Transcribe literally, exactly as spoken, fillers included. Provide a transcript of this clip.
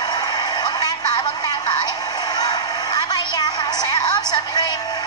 Vẫn đang đợi, vẫn đang đợi. À, bây giờ Hằng sẽ off stream.